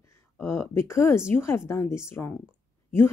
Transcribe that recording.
Because you have done this wrong. You